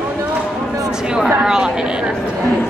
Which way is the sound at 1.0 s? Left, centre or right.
Centre.